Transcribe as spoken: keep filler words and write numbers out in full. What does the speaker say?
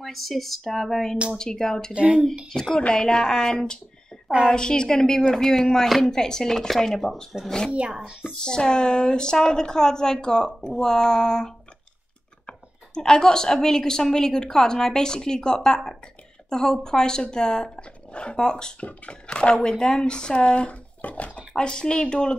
My sister, a very naughty girl today. She's called Layla, and uh, um, she's going to be reviewing my Hidden Fates Elite Trainer box with me. Yeah. So, so some of the cards I got were... I got a really good, some really good cards, and I basically got back the whole price of the box uh, with them. So I sleeved all of